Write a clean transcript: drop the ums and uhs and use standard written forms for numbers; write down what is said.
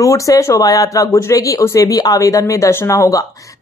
Root से शोभा यात्रा गुजरेगी उसे भी आवेदन में दर्शाना होगा।